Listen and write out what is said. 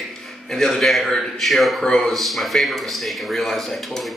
And the other day I heard Sheryl Crow's My Favorite Mistake and realized I totally